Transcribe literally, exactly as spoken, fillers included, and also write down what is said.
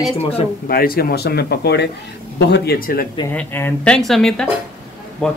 के मौसम बारिश के मौसम में पकौड़े बहुत ही अच्छे लगते हैं। And thanks Amita. बहुत।